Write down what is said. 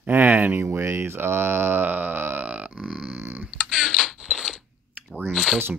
Anyways, we're gonna kill some